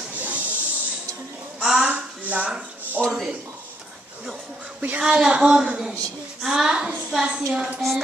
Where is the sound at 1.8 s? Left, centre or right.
Right.